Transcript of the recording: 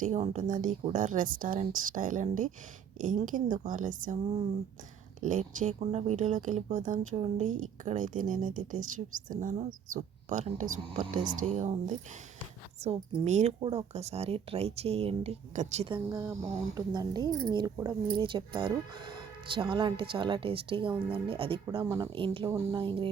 ఉంటుంది. అది కూడా రెస్టారెంట్ స్టైల్ అండి. ఇంకెందుకు ఆలస్యం, లేట్ చేయకుండా వీడియోలోకి వెళ్ళిపోదాం. చూడండి, ఇక్కడైతే నేనైతే టేస్ట్ చూపిస్తున్నాను. సూపర్ అంటే సూపర్ టేస్టీగా ఉంది. సో మీరు కూడా ఒక్కసారి ట్రై చేయండి, ఖచ్చితంగా బాగుంటుందండి. మీరు కూడా మీరే చెప్తారు, చాలా అంటే చాలా టేస్టీగా ఉందండి. అది కూడా మనం ఇంట్లో ఉన్న.